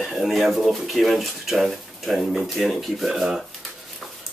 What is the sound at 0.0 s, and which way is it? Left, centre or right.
Speech, centre.